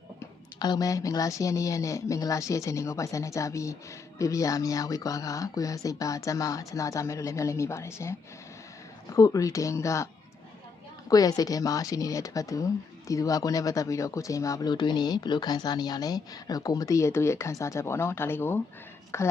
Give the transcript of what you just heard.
အားလုံးပဲမင်္ဂလာရှိတဲ့နေ့ရက်နဲ့မင်္ဂလာရှိတဲ့ချိန်တွေကိုပိုင်ဆိုင်နေကြပြီးဘေးဘယာများဝေကွာကကိုယ်ရောစိတ်ပါကျန်းမာချမ်းသာကြမယ်လို့လည်းမျှော်လင့်မိပါတယ်ရှင်။အခု reading ကကိုယ့်ရဲ့စိတ်ထဲမှာရှိနေတဲ့တစ်ဖက်သူဒီသူကကိုယ်နဲ့ပတ်သက်ပြီးတော့ခုချိန်မှာဘယ်လိုတွေးနေဘယ်လိုခံစားနေရလဲအဲ့တော့ကိုမသိတဲ့သူ့ရဲ့ခံစားချက်ပေါ့နော်ဒါလေးကို။